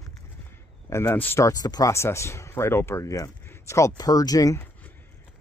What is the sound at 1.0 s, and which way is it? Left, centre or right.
Speech, left.